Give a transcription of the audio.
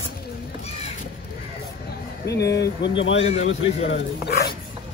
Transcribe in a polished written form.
மீன் கொஞ்சமாக இருந்தாலும் ஸ்லைஸ் வராது.